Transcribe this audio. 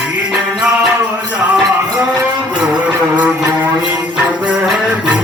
નાવ જાણો. ગુરુ ગોવિંદ.